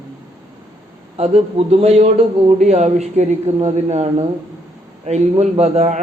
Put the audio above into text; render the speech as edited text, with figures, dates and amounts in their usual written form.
അത് പുതുമയോടുകൂടി ആവിഷ്കരിക്കുന്നതിനാണ് ഇൽമുൽ ബദാ.